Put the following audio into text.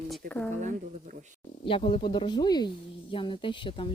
Типу календули вирощую. Я коли подорожую, я не те, що там.